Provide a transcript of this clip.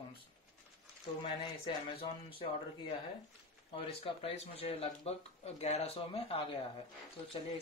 तो मैंने इसे अमेज़न से ऑर्डर किया है और इसका प्राइस मुझे लगभग 1100 में आ गया है। तो चलिए।